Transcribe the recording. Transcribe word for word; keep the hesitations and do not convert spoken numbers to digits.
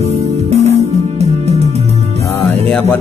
Nah, ini apa?